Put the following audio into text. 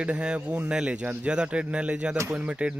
हैं वो न ले, ज़्यादा ट्रेड न ले, ज़्यादा कॉइन में ट्रेड।